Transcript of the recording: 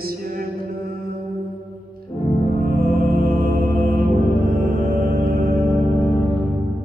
Siècles.